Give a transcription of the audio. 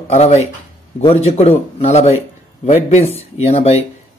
60, గోరుచిక్కుడు 40, white beans 80.